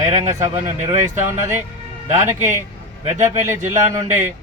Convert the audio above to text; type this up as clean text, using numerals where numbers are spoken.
బహిరంగ సభను నిర్వహిస్తూ ఉన్నది. దానికి పెద్దపల్లి జిల్లా నుండి